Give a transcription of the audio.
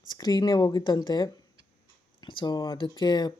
ಸ್ಕ್ರೀನೇ ಹೋಗಿತ್ತಂತೆ. So ಅದಕ್ಕೆ.